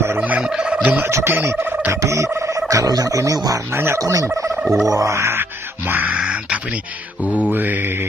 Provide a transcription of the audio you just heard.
Barongan Demak juga ini. Tapi kalau yang ini warnanya kuning. Wah, mantap ini. Wih.